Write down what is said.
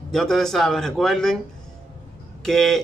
Ya ustedes saben, recuerden que